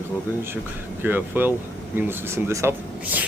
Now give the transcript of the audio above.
Холодильничок КФЛ мінус 80.